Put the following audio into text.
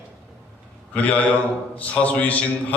그리하여 사수이신.